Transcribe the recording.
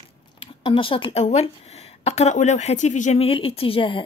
النشاط الأول: أقرأ لوحتي في جميع الاتجاهات.